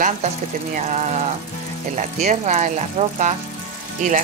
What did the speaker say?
Plantas que tenía en la tierra, en las rocas, y las